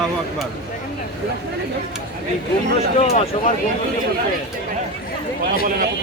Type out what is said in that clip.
আকবার। ঘুম নষ্ট, সবার ঘুম নষ্ট করছে। কথা বলেন।